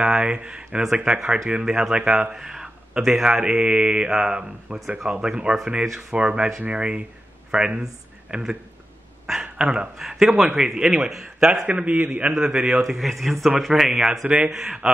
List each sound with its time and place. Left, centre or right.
0.0 s a man's voice: centre
2.3 s a sound: centre
3.3 s a man's voice: centre
9.2 s a sound: centre
9.9 s speech: centre
11.6 s a man's voice: right
12.8 s speech: centre
13.7 s speech: centre